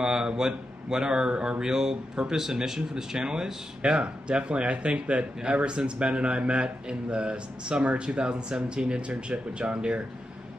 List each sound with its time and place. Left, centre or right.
0.0 s speech: centre